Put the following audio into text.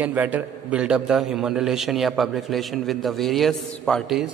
Can better build up the human relation या public relation with the various parties.